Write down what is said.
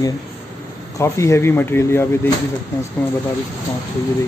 काफ़ी heavy material है, आप ये देख भी सकते हैं, इसको मैं बता भी सकता हूँ आपको। ये देखिए।